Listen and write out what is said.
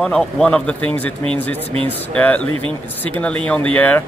One of the things it means leaving signaling on the air.